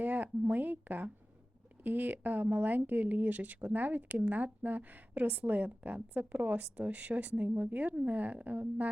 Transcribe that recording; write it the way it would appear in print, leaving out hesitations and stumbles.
Мийка і маленьке ліжечко, навіть кімнатна рослинка. Це просто щось неймовірне.